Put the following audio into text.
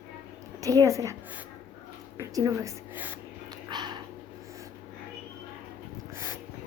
ঠিক আছে, চিনো।